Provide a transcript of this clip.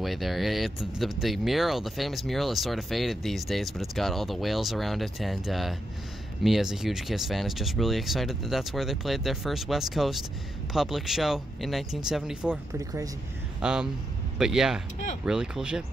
Way there. The mural, the famous mural, is sort of faded these days, but it's got all the whales around it, and me as a huge Kiss fan is just really excited that that's where they played their first West Coast public show in 1974. Pretty crazy. But yeah, really cool ship.